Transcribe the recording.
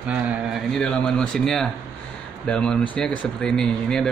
Nah, ini dalaman mesinnya. Dalaman mesinnya seperti ini. Ini ada